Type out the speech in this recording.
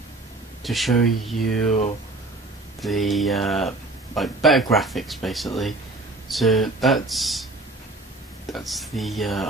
To show you the like better graphics basically. So that's the